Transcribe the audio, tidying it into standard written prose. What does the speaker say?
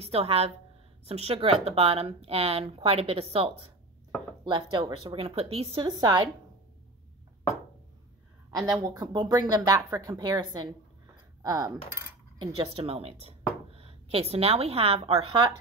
Still have some sugar at the bottom and quite a bit of salt left over. So we're going to put these to the side, and then we'll bring them back for comparison in just a moment. Okay, so now we have our hot